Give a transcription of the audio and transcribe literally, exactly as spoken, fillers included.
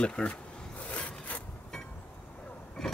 Clipper.